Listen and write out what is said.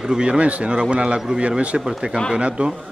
Cruz Villarbense, enhorabuena a la Cruz Villarbense por este campeonato.